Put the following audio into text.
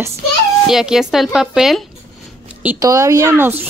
Y aquí está el papel. Y todavía nos